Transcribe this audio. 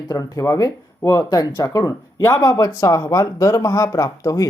नियंत्रण ठेवावे व त्यांच्याकडून याबाबतचा अहवाल दरमहा प्राप्त होईल.